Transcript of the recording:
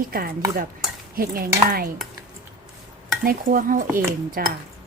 การที่แบบเฮ็ดง่ายๆ ในครัวเฮาเองจ้า